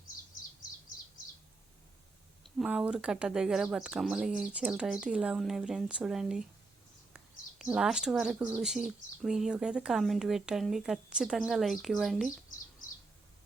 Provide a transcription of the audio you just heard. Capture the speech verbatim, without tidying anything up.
మా ఊరు కట్ట దగ్గర బతుకమ్మలు ఈ చిల్లర అయితే ఇలా ఉన్నాయి ఫ్రెండ్స్, చూడండి. లాస్ట్ వరకు చూసి వీడియోకి అయితే కామెంట్ పెట్టండి, ఖచ్చితంగా లైక్ ఇవ్వండి.